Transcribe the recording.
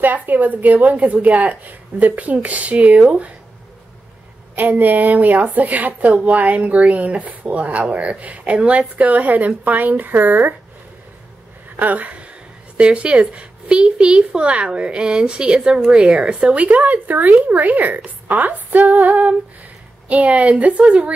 Basket was a good one because we got the pink shoe. And then we also got the lime green flower. And let's go ahead and find her. Oh, there she is. Fifi Flower, and she is a rare. So we got 3 rares. Awesome. And this was